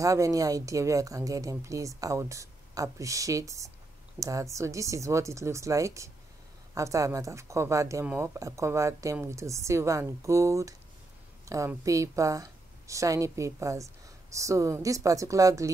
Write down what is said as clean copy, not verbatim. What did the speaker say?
Have any idea where I can get them, please, I would appreciate that. So this is what it looks like after I might have covered them up. I covered them with a silver and gold paper, shiny papers. So this particular.